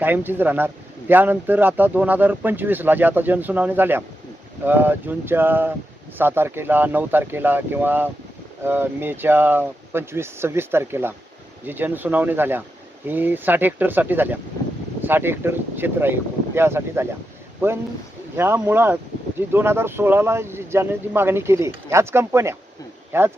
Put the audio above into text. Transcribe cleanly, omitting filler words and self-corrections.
कायमचीच राहणार. त्यानंतर आता 2025ला जे आता जनसुनावणी झाल्या, जूनच्या 6 तारखेला, 9 तारखेला किंवा मेच्या 25-26 तारखेला जी जनसुनावणी झाल्या, ही 60 हेक्टरसाठी झाल्या. 60 हेक्टर क्षेत्र आहे एकूण, त्यासाठी झाल्या. पण ह्या मुळात जी 2016ला ज्याने जी मागणी केली, ह्याच कंपन्या ह्याच.